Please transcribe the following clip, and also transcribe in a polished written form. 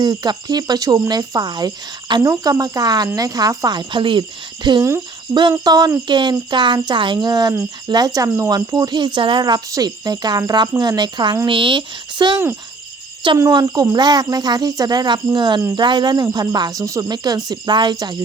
กับที่ประชุมในฝ่ายอนุกรรมการนะคะฝ่ายผลิต ถึงเบื้องต้นเกณฑ์การจ่ายเงิน และจำนวนผู้ที่จะได้รับสิทธิ์ในการรับเงินในครั้งนี้ ซึ่ง จำนวนกลุ่มแรกนะคะที่จะได้รับเงินไร่ละ 1,000 บาทสูงสุดไม่เกิน 10 ไร่จะอยู่